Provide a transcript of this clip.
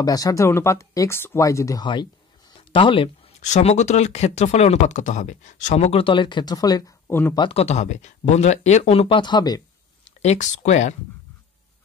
ব্যাসার্ধের অনুপাত x Y যদি হয়, তাহলে সমগ্র তলের ক্ষেত্রফলের অনুপাত কত হবে? সমগ্র তলের ক্ষেত্রফলের অনুপাত কত হবে? বন্ধুরা, এর অনুপাত হবে এক্স স্কোয়ার।